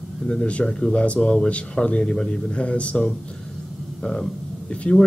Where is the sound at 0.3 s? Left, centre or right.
Left.